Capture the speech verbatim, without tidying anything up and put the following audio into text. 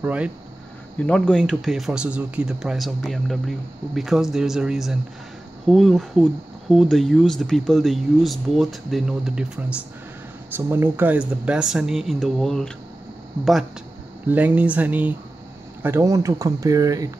Right? You're not going to pay for Suzuki the price of B M W, because there is a reason. Who who who they use, the people they use both, they know the difference. So Manuka is the best honey in the world, but Langnese honey, I don't want to compare it.